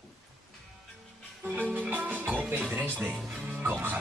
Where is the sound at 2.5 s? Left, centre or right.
Right.